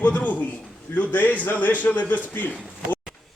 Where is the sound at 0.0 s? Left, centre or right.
Left.